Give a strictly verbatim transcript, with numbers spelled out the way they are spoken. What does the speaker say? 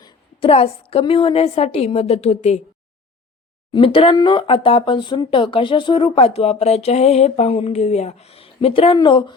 त्रास कमी होण्यासाठी मदत होते. मित्रांनो, आता आपण सुंठ कशा स्वरूपात वापरायचे आहे हे पाहून घेऊया. मित्रांनो.